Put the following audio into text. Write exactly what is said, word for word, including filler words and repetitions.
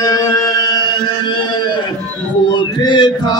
होते था।